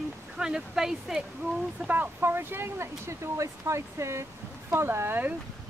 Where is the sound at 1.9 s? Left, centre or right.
Right.